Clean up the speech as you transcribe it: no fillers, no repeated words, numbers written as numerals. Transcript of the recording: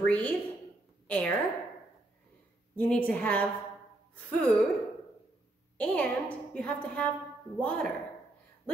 Breathe air, you need to have food, and you have to have water.